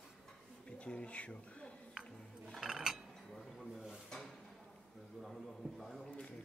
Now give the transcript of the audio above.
Пятеричок.